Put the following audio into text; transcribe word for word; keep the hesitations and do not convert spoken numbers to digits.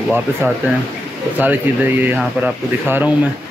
वापस आते हैं। तो सारी चीज़ें ये यहाँ पर आपको दिखा रहा हूँ मैं।